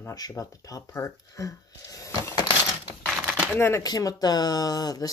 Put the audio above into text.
I'm not sure about the top part. And then it came with this.